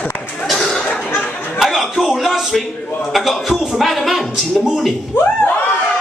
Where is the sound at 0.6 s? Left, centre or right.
Centre.